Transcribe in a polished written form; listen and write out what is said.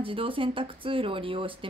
自動選択ツールを利用して。